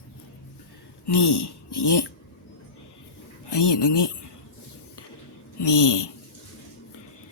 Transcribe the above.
นี่อย่างนี้ อันนี้อยู่ตรงนี้ นี่